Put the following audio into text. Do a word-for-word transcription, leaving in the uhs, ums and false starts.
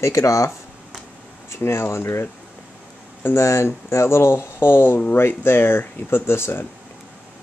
Take it off, put your nail under it, and then that little hole right there, you put this in.